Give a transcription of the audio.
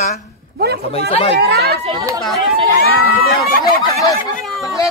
Sabay-sabay. Saglit ha. Saglit, saglit, saglit. Saglit.